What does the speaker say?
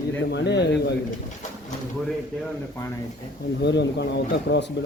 ಇದು ಮಾಡಿ ಇವಾಗಿದೆ. ಒಂದು ಹೋರಿ ಐತೆ, ಒಂದು ಪಾಣ ಐತೆ. ಒಂದು ಹೋರಿ, ಒಂದು ಕೋಣ, ಅವಕ್ಕ ಕ್ರಾಸ್ ಬಿಡ.